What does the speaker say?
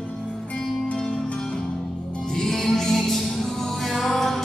Lead me to your